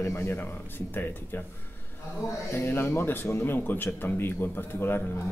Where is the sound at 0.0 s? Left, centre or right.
Left.